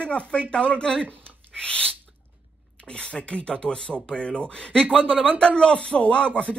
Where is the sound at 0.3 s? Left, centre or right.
Left.